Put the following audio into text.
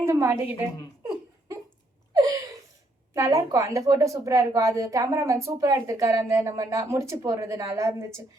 மாட்டிக்கிட்டேன். நல்லா இருக்கும் அந்த போட்டோ, சூப்பரா இருக்கும். அது கேமராமேன் சூப்பரா எடுத்திருக்காரு. அந்த நம்ம முடிச்சு போடுறது நல்லா இருந்துச்சு.